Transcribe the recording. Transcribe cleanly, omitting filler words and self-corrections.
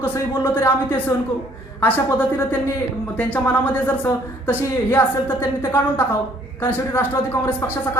कसंही बोललो तरी आम्ही ते सहन करू. अशा पद्धतीनं त्यांनी त्यांच्या मनामध्ये जर तशी हे असेल तर त्यांनी ते काढून टाकावं, कारण शेवटी राष्ट्रवादी काँग्रेस पक्षाचा.